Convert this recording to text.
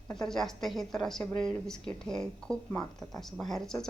नंतर जास्त हे तर असे ब्रेड बिस्किट हे खूप मागतात, असं बाहेरचंच.